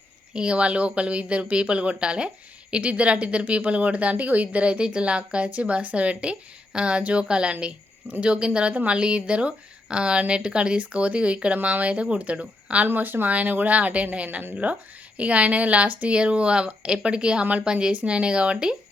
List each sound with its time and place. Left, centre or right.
0.3 s a woman's voice: centre
12.9 s speech: right; by 18.8 s centre